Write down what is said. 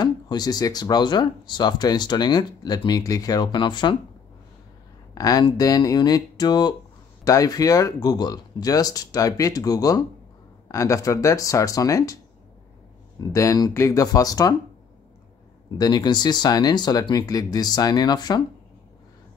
which is ExBrowser. So after installing it, let me click here open option, and then you need to type here Google. Just type it Google, and after that search on it. Then click the first one. Then you can see sign in. So let me click this sign in option.